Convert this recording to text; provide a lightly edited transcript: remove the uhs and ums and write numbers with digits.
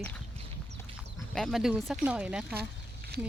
แวะมาดูสักหน่อยนะคะ